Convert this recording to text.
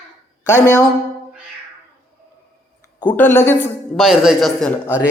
काय म्याव? कुठं लगेच बाहेर जायचं असतं त्याला. अरे.